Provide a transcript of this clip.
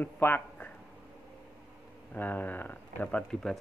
Fak. Nah, dapat dibaca.